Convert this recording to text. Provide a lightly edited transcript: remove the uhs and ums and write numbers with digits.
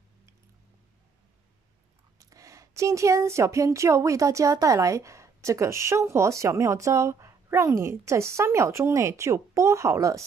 今天小编就要为大家带来这个生活小妙招，让你在3秒钟内就剥好了。